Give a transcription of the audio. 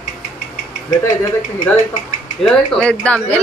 बेटा, इधर देख, इधर देख तो, इधर देख तो। एकदम।